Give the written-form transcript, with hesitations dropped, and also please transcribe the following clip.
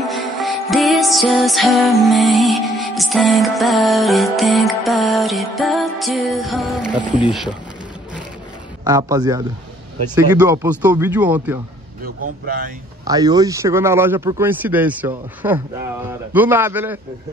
This just hurt me. Just think about it, but you hold me. É pro lixo, ó. Aí, rapaziada. Seguidor, postou o vídeo ontem, ó. Veio comprar, hein? Aí hoje chegou na loja por coincidência, ó. Da hora. Do nada, né?